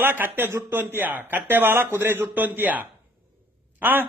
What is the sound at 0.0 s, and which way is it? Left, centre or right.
A man's voice, right.